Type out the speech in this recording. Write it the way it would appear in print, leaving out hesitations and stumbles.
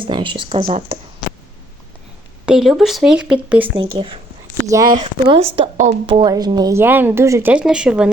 Знаю, що сказати. Ти любиш своїх підписників? Я їх просто обожнюю. Я їм дуже вдячна, що вони.